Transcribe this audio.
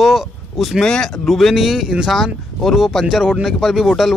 उसमें डूबे नहीं इंसान, और वो पंचर होने के पर भी बोतल।